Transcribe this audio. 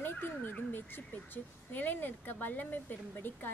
அனைத்தின் மீதும் வெற்றி பெற்று நிலைநிற்க வல்லமை பெறும்படி.